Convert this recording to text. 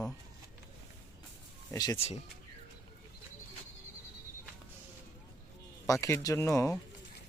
এসেছি। পাখির জন্য।